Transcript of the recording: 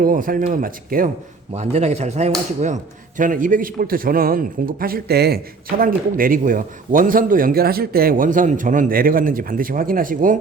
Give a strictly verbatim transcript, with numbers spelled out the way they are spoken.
설명을 마칠게요. 뭐 안전하게 잘 사용하시고요. 저는 이백이십 볼트 전원 공급하실 때 차단기 꼭 내리고요. 원선도 연결하실 때 원선 전원 내려갔는지 반드시 확인하시고.